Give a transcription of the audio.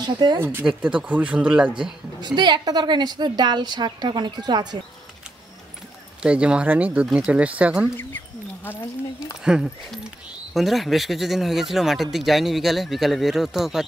সাথে দেখতে তো খুবই সুন্দর লাগছে। শুধু একটা তরকারি না, সাথে ডাল শাক টাক অনেক কিছু আছে। তো এই যে মহারানী দুধ নিয়ে চলে এসছে এখন। মহারানী নাকি? বন্ধুরা বেশ কিছুদিন হয়ে গেছিলো মাঠের দিক যাইনি, বিকালে বিকালে বেরোতেও।